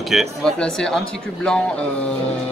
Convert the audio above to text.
Ok. On va placer un petit cube blanc.